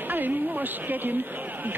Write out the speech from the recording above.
I must get in.